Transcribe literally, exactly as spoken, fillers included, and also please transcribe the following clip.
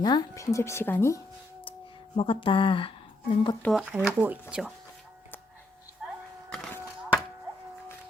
편집 시간이 먹었다는 것도 알고 있죠.